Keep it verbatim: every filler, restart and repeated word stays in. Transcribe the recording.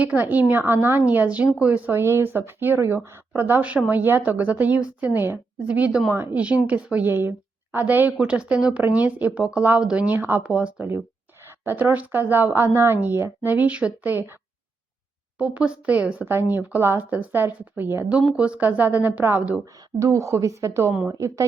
На ім'я Ананія з жінкою своєю Сапфірою, продавши маєток, затаїв з ціни, з відома і жінки своєї, а деяку частину приніс і поклав до ніг апостолів. Петро ж сказав Ананіє: навіщо ти попустив сатані вкласти в серце твоє думку сказати неправду Духові Святому і